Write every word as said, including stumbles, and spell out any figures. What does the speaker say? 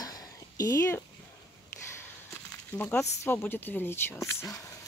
И богатство будет увеличиваться.